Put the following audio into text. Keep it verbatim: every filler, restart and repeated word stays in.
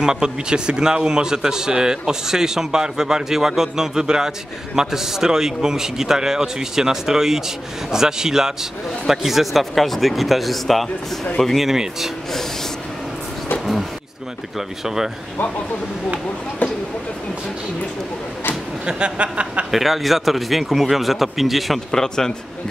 Ma podbicie sygnału, może też e, ostrzejszą barwę, bardziej łagodną wybrać. Ma też stroik, bo musi gitarę oczywiście nastroić, zasilacz. Taki zestaw każdy gitarzysta powinien mieć. Instrumenty klawiszowe. Realizator dźwięku, mówią, że to pięćdziesiąt procent.